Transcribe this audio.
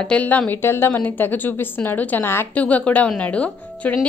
అటు వెళ్దాం ఇటు వెళ్దాం అని తెగ చూపిస్తున్నాడు. చాలా యాక్టివ్గా కూడా ఉన్నాడు. చూడండి.